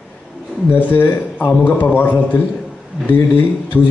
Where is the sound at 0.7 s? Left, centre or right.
Left.